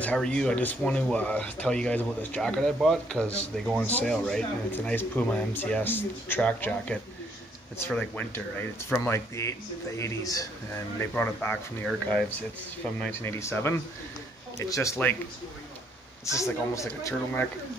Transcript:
How are you? I just want to tell you guys about this jacket I bought because they go on sale, right? And it's a nice Puma MCS track jacket. It's for like winter, right? It's from like the 80s, and they brought it back from the archives. It's from 1987. It's just like almost like a turtleneck.